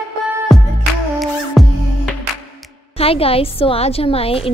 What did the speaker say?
Hi guys, सो आज हम आए।